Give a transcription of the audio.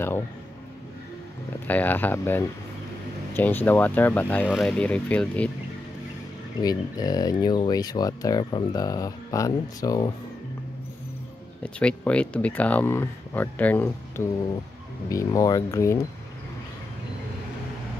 Now. But I haven't changed the water, but I already refilled it with new wastewater from the pond. So let's wait for it to become or turn to be more green.